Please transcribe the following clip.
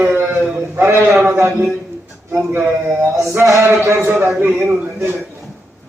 ಬರಲ್ಲ ಅನ್ನೋದಾಗ್ಲಿ, ನಮ್ಗೆ ಅಸಹಾರ ತೋರಿಸೋದಾಗ್ಲಿ ಏನು ನಡೆದಿಲ್ಲ.